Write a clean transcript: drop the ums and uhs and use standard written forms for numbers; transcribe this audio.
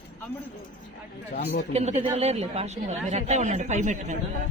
కిందకి దిగలేరులే పాషం గారు, మీరు అట్టే ఉండండి పై మెట్టు మీద.